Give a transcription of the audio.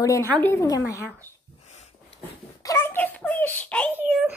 Then how do you even get my house? Can I just please stay here?